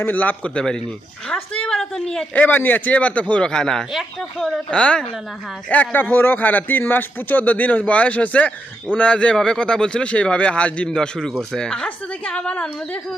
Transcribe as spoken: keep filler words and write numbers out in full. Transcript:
আমি লাভ করতে পারিনি। হাঁস তো এবারও তো নিয়ে এবার নিয়েছি, এবার তো ফোরো খানা। একটা ফোরও তো হ্যাঁ? খেলো না হাঁস। একটা ফোরও খানা, তিন মাস চোদ্দ দিন বয়স হয়েছে, ওনারা যেভাবে কথা বলছিল সেইভাবে হাঁস ডিম দেওয়া শুরু করছে। হাঁস তো দেখে আবার আনবো দেখুন।